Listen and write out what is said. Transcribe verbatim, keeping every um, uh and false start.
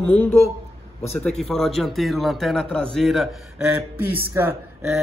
Mundo. Você tem aqui farol dianteiro, lanterna traseira, é, pisca, é,